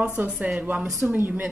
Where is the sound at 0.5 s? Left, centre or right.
Right.